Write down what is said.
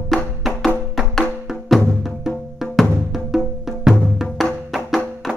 (no speech)